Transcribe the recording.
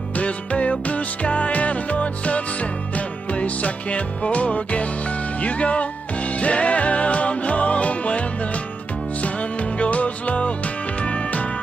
There's a pale blue sky and an orange sunset and a place I can't forget. You go down home when the sun goes low.